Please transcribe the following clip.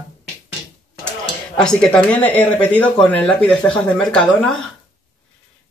Así que también he repetido con el lápiz de cejas de Mercadona.